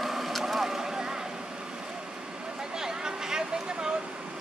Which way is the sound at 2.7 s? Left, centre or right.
Centre.